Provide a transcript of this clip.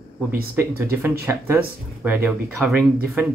Will be split into different chapters where they'll be covering different